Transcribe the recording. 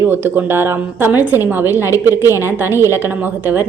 ஒத்துக்கொண்டாராம். தமிழ் சினிமாவில் நடிப்பிற்கு என தனி இலக்கணம் வகுத்தவர்.